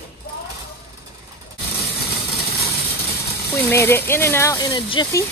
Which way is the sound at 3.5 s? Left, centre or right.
Centre.